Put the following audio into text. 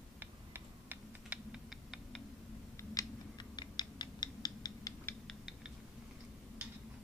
(no speech)